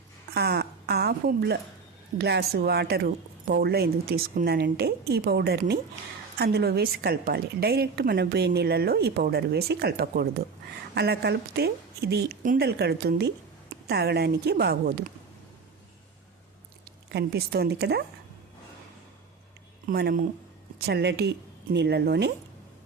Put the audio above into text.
ఆ half glass water బౌల్లో ఎందుకు తీసుకున్నానంటే ఈ పౌడర్ని అందులో వేసి కలపాలి. డైరెక్ట్ మనం వేడి నీళ్ళల్లో ఈ పౌడర్ వేసి కలపకూడదు. అలా కలిపితే ఇది ఉండలు కడుతుంది, తాగడానికి బాగోదు. కనిపిస్తోంది కదా, మనము చల్లటి నీళ్ళలోనే.